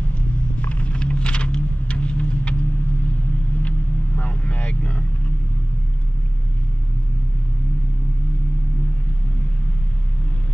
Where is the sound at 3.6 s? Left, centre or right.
Left.